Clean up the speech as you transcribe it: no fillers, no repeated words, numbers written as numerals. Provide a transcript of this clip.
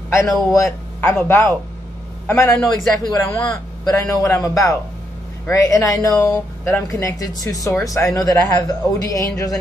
I know what I'm about. I might not know exactly what I want, but I know what I'm about, right? And I know that I'm connected to source. I know that I have OD angels and